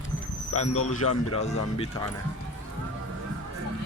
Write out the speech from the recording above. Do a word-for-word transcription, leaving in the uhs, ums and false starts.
Ben de alacağım birazdan bir tane.